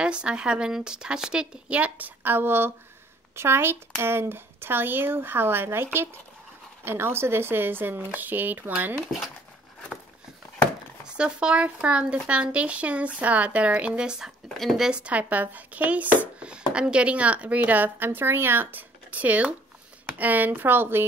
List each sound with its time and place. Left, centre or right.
0.0 s a woman's voice: centre
11.1 s speech: centre
14.6 s speech: centre
14.9 s a woman's voice: centre